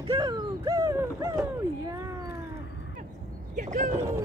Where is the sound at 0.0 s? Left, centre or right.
Centre.